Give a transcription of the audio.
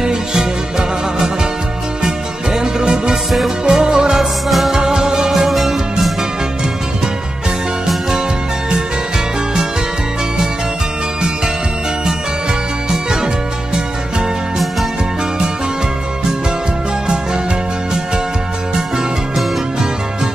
Deixe entrar dentro do seu coração.